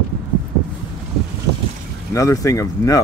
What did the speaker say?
Another thing of note.